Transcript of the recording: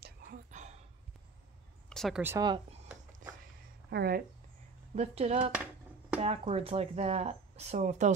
Sucker's hot. All right, lift it up backwards like that. So if those